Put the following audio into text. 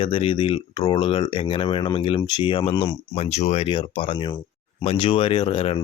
രീതിയിൽ ട്രോളുകൾ എങ്ങനെ വേണമെങ്കിലും ചെയ്യാമെന്നും മഞ്ജു വാര്യർ പറഞ്ഞു. മഞ്ജു വാര്യർ.